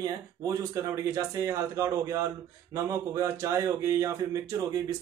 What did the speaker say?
है वो यूज़ करना पड़ेगी, जैसे हेल्थ कार्ड हो गया, नमक हो गया, चाय हो गई, या फिर मिक्सचर हो गई।